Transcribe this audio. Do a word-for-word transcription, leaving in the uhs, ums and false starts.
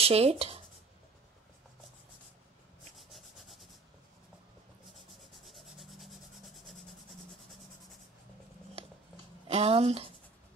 Shade. And.